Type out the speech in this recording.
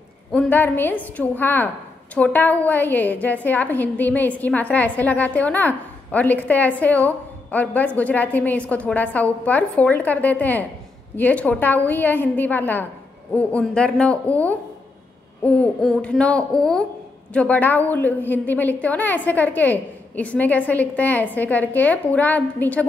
उंदर means चूहा, छोटा ऊ है ये। जैसे आप हिंदी में इसकी मात्रा ऐसे लगाते हो ना और लिखते ऐसे हो, और बस गुजराती में इसको थोड़ा सा ऊपर फोल्ड कर देते हैं। ये छोटा ऊ ही है हिंदी वाला। ऊ उंदर नो ऊ, ऊ ऊँट नो ऊ। जो बड़ा ऊ हिंदी में लिखते हो ना ऐसे करके, इसमें कैसे लिखते हैं? ऐसे करके पूरा नीचे।